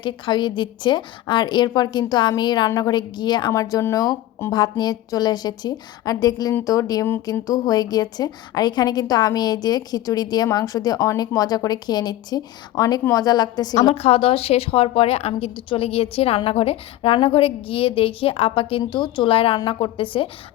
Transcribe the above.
খাইয়ে দিচ্ছে। আর এরপর কিন্তু আমি রান্নাঘরে গিয়ে আমার জন্য ভাত নিয়ে চলে এসেছি। আর দেখলেন তো ডিম কিন্তু হয়ে গিয়েছে। আর এখানে কিন্তু আমি এই যে খিচুড়ি দিয়ে মাংস দিয়ে অনেক মজা করে খেয়ে নিচ্ছি, অনেক মজা লাগতেছিল। আমার খাওয়া দাওয়া শেষ হওয়ার পরে আমি কিন্তু চলে গিয়েছি রান্নাঘরে। রান্নাঘরে গিয়ে দেখি আপা কিন্তু চুলায় রান্না করতেছে।